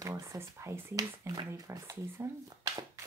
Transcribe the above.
Will assist Pisces in Libra season.